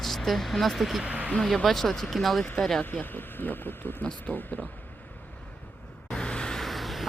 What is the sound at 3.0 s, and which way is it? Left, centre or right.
Speech, left.